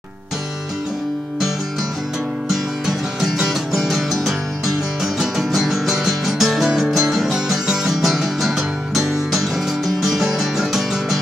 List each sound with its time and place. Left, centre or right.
2.4 s music: centre